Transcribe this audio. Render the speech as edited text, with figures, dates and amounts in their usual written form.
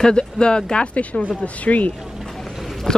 Because the gas station was up the street. So